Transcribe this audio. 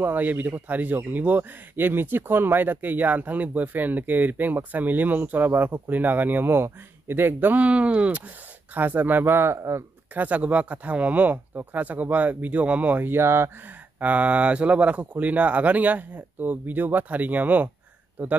Anga ia video-ko tarijok. Nibo ia me·chikkon mai dake ia an·tangni boyfriend dake ripeng baksa melimung chola ba·rako kulina aganengamo. Iade ekdom maiba, krachagipa katta ong·amo. To krachagipa video ong·amo. Ia chola ba·rako kulina aganenga. To video-ba tariengamo. To.